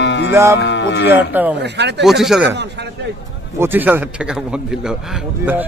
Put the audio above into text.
দিলাম 25,000 টাকা মণ। 25,000, 25,000 টাকা মন দিল।